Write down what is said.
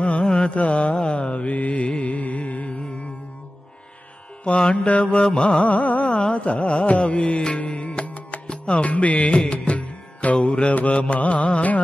മാതാവേ, പാണ്ഡവ മാതാവേ, അമ്മേ കൗരവമാതാവേ.